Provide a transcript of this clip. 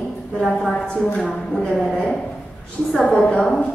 De la fracțiunea UDMR și să votăm.